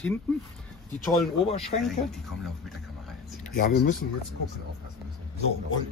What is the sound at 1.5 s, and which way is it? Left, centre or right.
Speech, centre.